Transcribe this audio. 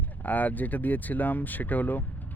আর যেটা দিয়েছিলাম সেটা হলো